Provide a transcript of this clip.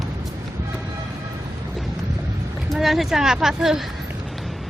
Malang sa ꞌchang ꞌpá thư.